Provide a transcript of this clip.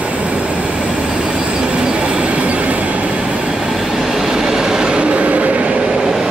(no speech)